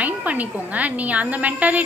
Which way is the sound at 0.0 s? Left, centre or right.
Right.